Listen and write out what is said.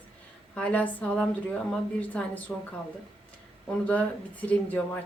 Hala sağlam duruyor ama bir tane son kaldı. Onu da bitireyim diyorum artık.